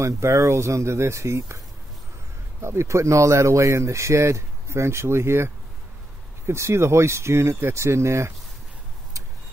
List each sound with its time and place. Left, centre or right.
0.0 s speech: right
2.6 s speech: right